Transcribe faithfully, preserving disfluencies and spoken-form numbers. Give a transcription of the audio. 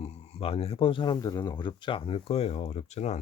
많이 해본 사람들은 어렵지 않을 거예요. 어렵지는 않.